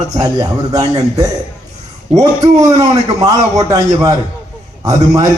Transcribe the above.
சாலி அவர் தாங்கன்ட்டு ஒத்து ஊதுனவனுக்கு மாலை போட்டாங்க பாரு. அது மாதிரி.